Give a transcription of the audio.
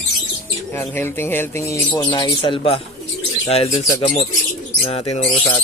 Yan, healthy healthy ibon, naisalba dahil dun sa gamot na tinuro sa atin.